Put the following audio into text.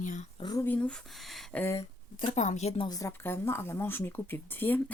Rubinów. Drapałam jedną zdrapkę, no ale mąż mi kupił dwie.